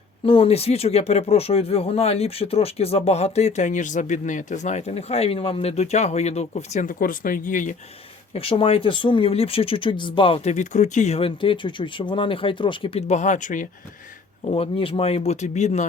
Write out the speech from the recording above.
Ну, не свічок, я перепрошую, двигуна, ліпше трошки забагатити, аніж забіднити. Знаєте, нехай він вам не дотягує до коефіцієнту корисної дії. Якщо маєте сумнів, ліпше чуть-чуть збавте, відкрутіть гвинти чуть-чуть, щоб вона нехай трошки підбагачує, от, ніж має бути бідна.